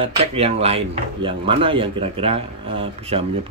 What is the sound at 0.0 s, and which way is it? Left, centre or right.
Speech, centre.